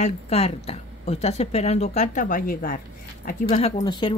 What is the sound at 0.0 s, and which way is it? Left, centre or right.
Speech, left.